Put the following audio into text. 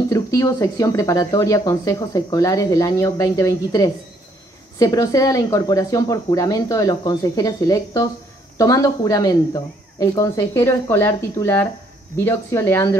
Instructivo, sección preparatoria, consejos escolares del año 2023. Se procede a la incorporación por juramento de los consejeros electos, tomando juramento el consejero escolar titular, Viroxio Leandro